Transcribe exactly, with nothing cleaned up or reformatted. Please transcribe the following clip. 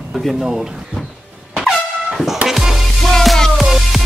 We're getting old.